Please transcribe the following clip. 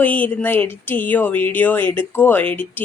ഇരുന്ന് എഡിറ്റ് ചെയ്യുകയോ വീഡിയോ എടുക്കുകയോ എഡിറ്റ്.